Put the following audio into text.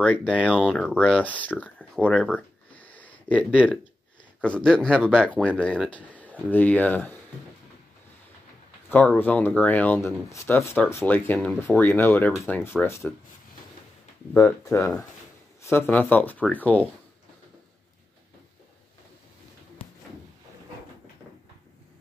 Break down or rust or whatever. It did it because it didn't have a back window in it. The car was on the ground and stuff starts leaking, and before you know it, everything's rusted. But something I thought was pretty cool.